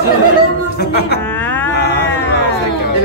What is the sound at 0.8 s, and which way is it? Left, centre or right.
Speech, left.